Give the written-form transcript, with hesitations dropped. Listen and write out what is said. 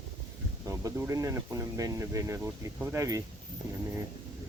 તો બદુડીને અને પૂનમબેનને બેને રોટલી ખવડાવી અને.